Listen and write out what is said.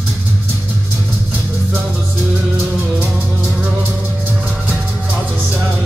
We found us here on the road.